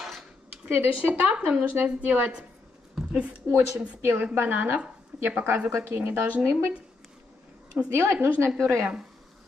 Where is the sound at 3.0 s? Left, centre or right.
Centre.